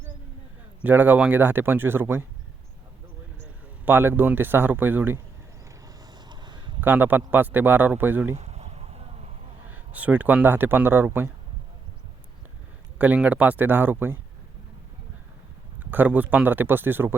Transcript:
जळगाव वांगे 10 ते 25 रुपये. पालक 2 ते 6 रुपये जोडी. कांदापात 5 ते 12 रुपये जोडी. स्वीटकॉर्न 10 ते 15 रुपये. कलिंगड 5 ते 10 रुपये. खरबूज 15 ते 35 रुपये.